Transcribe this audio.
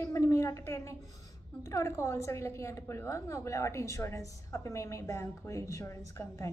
මේ රටට එන්නේ. එතකොට ඔයාලට කෝල්ස් ඇවිල්ලා කියන්න පුළුවන් ඔයගොල්ලෝ ඔයාට ඉන්ෂුරන්ස්, අපි මේ මේ බැංකුවේ ඉන්ෂුරන්ස් කම්පැනි.